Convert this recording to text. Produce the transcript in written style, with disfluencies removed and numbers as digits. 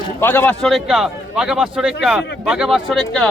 পাকা 500 টাকা, পাকা 500 টাকা, পাকা 500 টাকা।